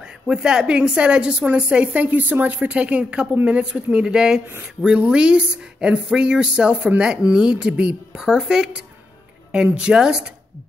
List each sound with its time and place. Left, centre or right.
0.3 s a woman's voice: centre